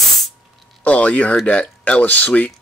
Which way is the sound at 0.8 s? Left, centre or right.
Left.